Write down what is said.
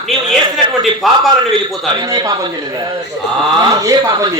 నీవు చేసినటువంటి పాపాలను వెళ్ళిపోతావు. నేను ఏ పాపం చేయలేదు. ఆ? నేను ఏ పాపం.